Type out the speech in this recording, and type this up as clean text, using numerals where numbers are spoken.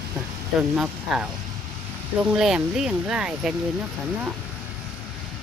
ต้นมะพร้าว โรงแรมเรียงรายกันอยู่เนาะค่ะเนาะ